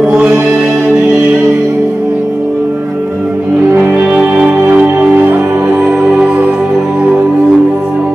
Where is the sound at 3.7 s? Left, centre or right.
Centre.